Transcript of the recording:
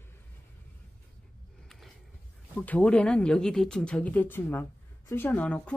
겨울에는 여기 대충 저기 대충 막 쑤셔 넣어놓고.